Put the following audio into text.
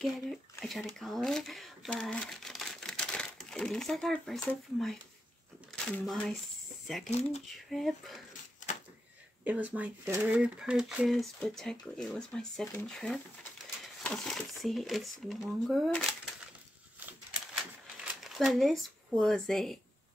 Get her. I try to call her, but at least I got a bracelet for my second trip. It was my third purchase, but technically it was my second trip. As you can see, it's longer. But this was a